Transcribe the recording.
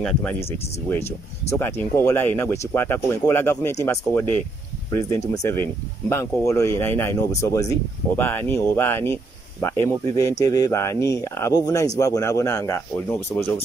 Nga tumaliriza ekizibu ekyo. So kati nkoowola yenna gwe kikwatako, we nkoowola gavumenti mba sikowodde President Museveni, mba nkoowola oyo yenna alina obusobozi, oba ani oba ani, ba MP b'Entebe, baani ab'obuvunaanyizibwa bonaabona nga olina obusobozi.